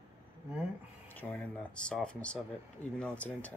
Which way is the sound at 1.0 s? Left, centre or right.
Centre.